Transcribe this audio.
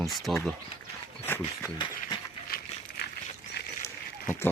Стадо косуль стоїть. Отак.